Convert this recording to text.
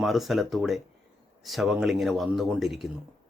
മറുസ്ഥലത്തൂടെ ശവങ്ങളിങ്ങനെ വന്നുകൊണ്ടിരിക്കുന്നു.